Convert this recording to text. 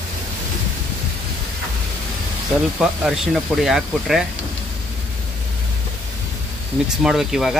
ಸ್ವಲ್ಪ ಅರಿಶಿಣ ಪುಡಿ ಹಾಕ್ಬಿಟ್ರೆ ಮಿಕ್ಸ್ ಮಾಡ್ಬೇಕು ಇವಾಗ.